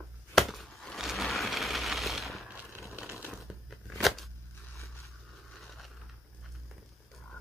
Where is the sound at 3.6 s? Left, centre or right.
Centre.